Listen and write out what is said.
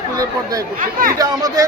স্কুলের পর্যায়ে করছে। এটা আমাদের।